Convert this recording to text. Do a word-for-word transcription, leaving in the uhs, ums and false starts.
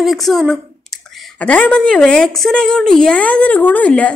Vicks പറഞ്ഞു. അതായത് പറഞ്ഞ വാക്സിനൊക്കെ കൊണ്ട് യാതൊരു ഗുണമില്ല.